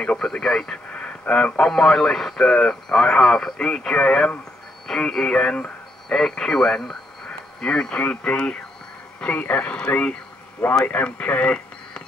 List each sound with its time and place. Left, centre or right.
0.0 s speech: centre